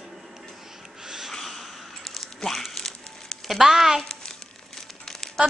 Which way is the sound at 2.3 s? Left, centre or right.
Centre.